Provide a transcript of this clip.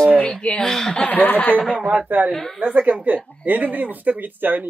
Muri game. KMK ni umuhatari. Nase KMK, iyindi ndirimbo ufite ku giti cyawe ni?